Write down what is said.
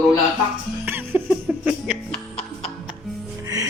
Latak.